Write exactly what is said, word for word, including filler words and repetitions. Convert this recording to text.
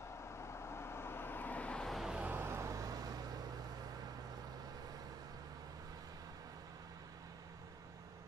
(no speech)